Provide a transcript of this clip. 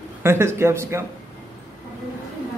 Where is capsicum?